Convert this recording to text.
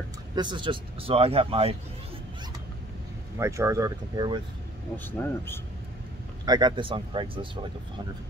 This is just so I have my Charizard to compare with. Oh, snaps. I got this on Craigslist for like $150.